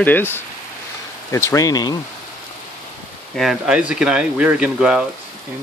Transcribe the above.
It is. It's raining, and Isaac and I, we are going to go out.